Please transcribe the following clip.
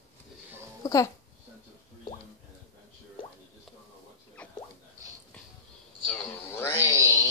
Okay. The rain.